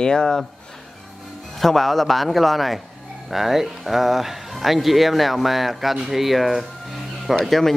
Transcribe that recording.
Thông báo là bán cái loa này. Đấy, anh chị em nào mà cần thì gọi cho mình.